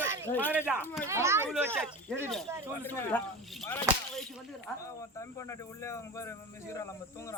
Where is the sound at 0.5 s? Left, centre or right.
Centre.